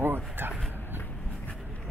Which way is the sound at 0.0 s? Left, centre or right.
Right.